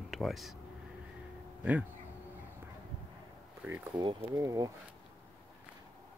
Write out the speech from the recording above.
Twice. Yeah. Pretty cool hole.